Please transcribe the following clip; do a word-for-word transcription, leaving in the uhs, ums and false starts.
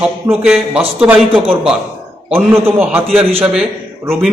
স্বপ্নকে বাস্তবায়িত করবার অন্যতম হাতিয়ার হিসাবে রবীন্দ্র।